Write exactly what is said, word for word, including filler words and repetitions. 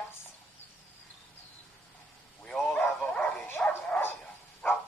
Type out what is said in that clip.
Us. We all have obligations, Amicia.